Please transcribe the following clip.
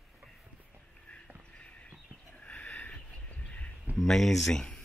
Amazing.